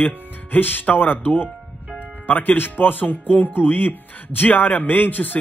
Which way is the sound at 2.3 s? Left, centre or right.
Left.